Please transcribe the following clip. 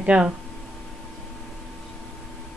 Go.